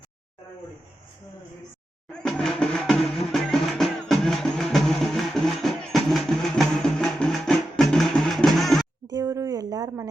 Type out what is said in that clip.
ದೇವರು ಎಲ್ಲರ ಮನೆ.